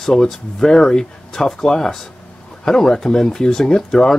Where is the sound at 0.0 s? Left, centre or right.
Centre.